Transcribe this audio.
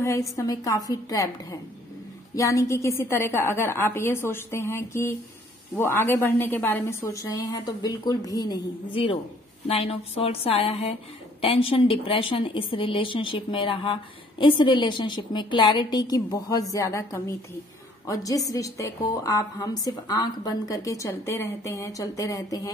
है इस समय काफी ट्रैप्ड है, यानी कि किसी तरह का अगर आप ये सोचते हैं कि वो आगे बढ़ने के बारे में सोच रहे हैं तो बिल्कुल भी नहीं, zero. Nine of swords आया है। टेंशन, डिप्रेशन इस रिलेशनशिप में रहा। इस रिलेशनशिप में क्लैरिटी की बहुत ज्यादा कमी थी और जिस रिश्ते को आप हम सिर्फ आंख बंद करके चलते रहते हैं, चलते रहते हैं।